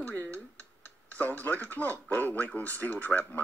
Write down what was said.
Sounds like a clock. Bullwinkle's Steel Trap.